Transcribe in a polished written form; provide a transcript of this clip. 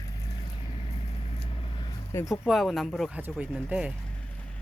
북부하고 남부를 가지고 있는데.